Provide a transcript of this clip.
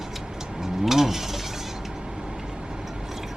อืม